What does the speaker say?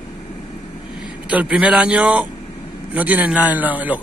Esto el primer año no tienen nada en los.